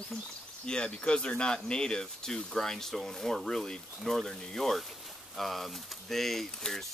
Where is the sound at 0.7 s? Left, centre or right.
Centre.